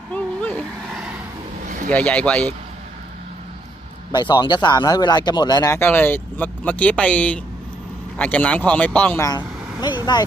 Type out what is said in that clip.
เหยื่อใหญ่กว่าอีก บ่าย 2จะ 3แล้วเวลาจะหมดแล้วนะก็เลยเมื่อกี้ไป อ่างเก็บน้ำคลองไม่ป้องมาไม่ได้